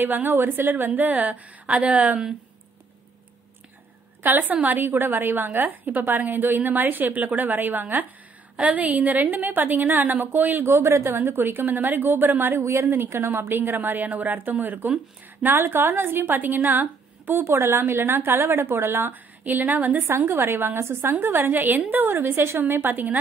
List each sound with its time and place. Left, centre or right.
0.0 s a woman's voice: right
4.2 s a woman's voice: right
10.6 s a woman's voice: right
11.1 s a woman's voice: right
12.6 s a woman's voice: right
12.9 s a woman's voice: right
15.4 s a woman's voice: right
17.3 s a woman's voice: right
19.4 s a woman's voice: right
20.2 s a woman's voice: right
21.1 s a woman's voice: right
22.1 s a woman's voice: right
22.8 s a woman's voice: right